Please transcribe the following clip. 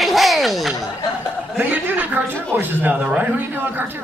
Hey! Now you do cartoon voices now, though, right? Who do you do on cartoons?